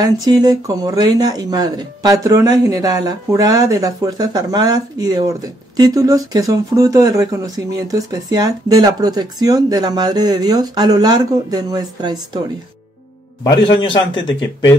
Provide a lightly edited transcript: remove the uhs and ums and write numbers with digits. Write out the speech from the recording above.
En Chile como Reina y Madre, Patrona y Generala, Jurada de las Fuerzas Armadas y de Orden. Títulos que son fruto del reconocimiento especial de la protección de la Madre de Dios a lo largo de nuestra historia. Varios años antes de que Pedro